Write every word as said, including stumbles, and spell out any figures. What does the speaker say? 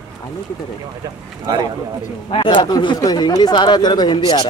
आले किधर है? आ रही आ रही। तो उसको इंग्लिश आ रहा है, तेरे को हिंदी आ रहा है।